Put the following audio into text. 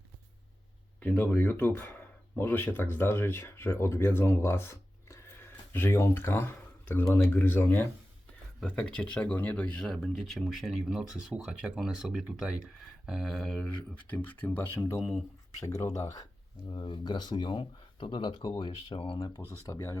Dzień dobry YouTube. Może się tak zdarzyć, że odwiedzą Was żyjątka, tak zwane gryzonie. W efekcie czego nie dość, że będziecie musieli w nocy słuchać, jak one sobie tutaj w tym waszym domu w przegrodach grasują, to dodatkowo jeszcze one pozostawiają.